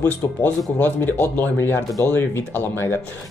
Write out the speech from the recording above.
Особисту позику в розмірі 1 мільярда доларів від Alameda.